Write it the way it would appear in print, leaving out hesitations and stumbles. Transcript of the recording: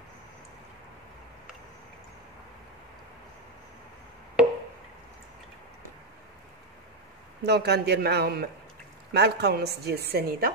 Donc غندير معاهم معلقه ونص ديال السنيده.